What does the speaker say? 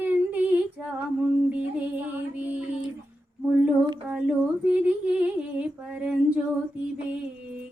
చాముండి దేవి, ముల్లోకాలు వెలిగే పరంజ్యోతివే.